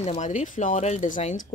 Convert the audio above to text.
இந்த மாதிரி floral designs.